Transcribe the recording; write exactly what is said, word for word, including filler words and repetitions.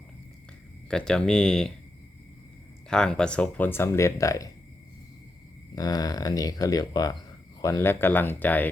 ก็จะมีทางประสบผลสำเร็จได้ อ่าอันนี้เขาเรียกว่าขวัญและกำลังใจ